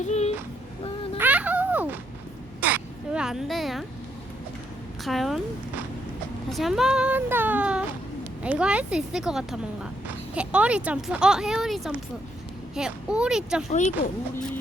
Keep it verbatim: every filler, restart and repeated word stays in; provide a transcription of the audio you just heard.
아우! 왜 안 되냐? 과연? 다시 한 번 더. 아, 이거 할 수 있을 것 같아, 뭔가. 회오리 점프. 어, 회오리 점프. 회오리 점프. 어이구.